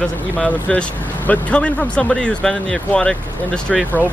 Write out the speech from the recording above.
Doesn't eat my other fish. But coming from somebody who's been in the aquatic industry for over